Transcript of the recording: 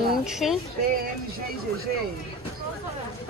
20. P, M, G e GG.